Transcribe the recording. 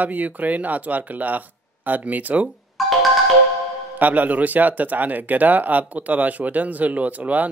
ዩክሬን ኣጽዋር ክለኣኽ ኣድሚጹ። ኣብ ልዕሊ ሩስያ እተጻዕነ እገዳ ኣብ ቁጠባ ሽወደን ዝህልዎ ጽልዋ።